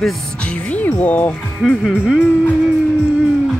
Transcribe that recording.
Zdziwiło.